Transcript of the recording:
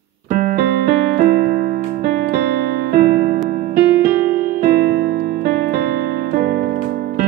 (no speech)